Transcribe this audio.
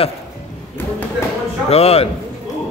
Good.